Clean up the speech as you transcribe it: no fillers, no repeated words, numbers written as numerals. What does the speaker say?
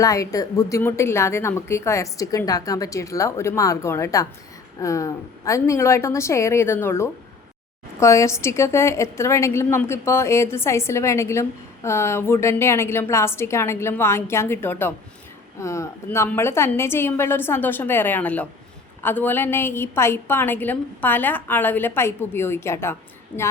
ആയിട്ട് ബുദ്ധിമുട്ടില്ലാതെ നമുക്ക് ഈ കൊയർ സ്റ്റിക്ക് ഉണ്ടാക്കാൻ പറ്റിയിട്ടുള്ള ഒരു മാർഗ്ഗമാണ് കേട്ടോ. അത് നിങ്ങളുമായിട്ടൊന്ന് ഷെയർ ചെയ്തെന്നുള്ളൂ. കൊയർ സ്റ്റിക്കൊക്കെ എത്ര വേണമെങ്കിലും നമുക്കിപ്പോൾ ഏത് സൈസിൽ വേണമെങ്കിലും വുഡന്റെ ആണെങ്കിലും പ്ലാസ്റ്റിക് ആണെങ്കിലും വാങ്ങിക്കാൻ കിട്ടും കേട്ടോ. നമ്മൾ തന്നെ ചെയ്യുമ്പോഴുള്ളൊരു സന്തോഷം വേറെയാണല്ലോ. അതുപോലെ തന്നെ ഈ പൈപ്പാണെങ്കിലും പല അളവിലെ പൈപ്പ് ഉപയോഗിക്കാം കേട്ടോ. ഞാൻ.